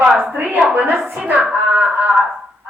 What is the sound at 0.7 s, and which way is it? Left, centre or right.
Speech, right.